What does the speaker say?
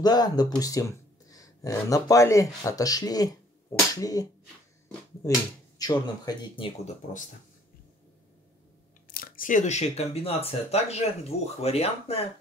Допустим, напали, отошли, ушли. Ну и черным ходить некуда просто. Следующая комбинация также двухвариантная.